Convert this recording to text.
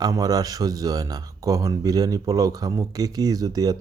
আমার আর সহ্য হয় না, কখন বিরিয়ানি পোলাও খামু, কে কি যদি এত।